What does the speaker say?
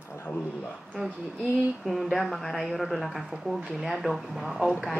Alhamdulillah. Ok, i kun da magara yɔrɔ dɔ la k'a fɔ ko gɛlɛya dɔ tun b'aw kan.